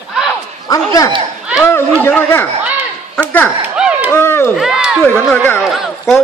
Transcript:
อังกะ มีเสียงหน่อยกะ อังกะ ช่วยกันหน่อยกะ ก็